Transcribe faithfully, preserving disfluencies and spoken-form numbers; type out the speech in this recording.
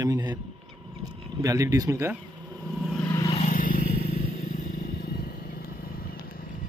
ज़मीन है बयालीस डिसमिल का।